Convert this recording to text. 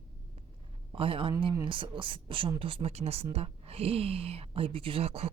Ay annem nasıl ısıtmış onu tost makinesinde. Hii, ay bir güzel.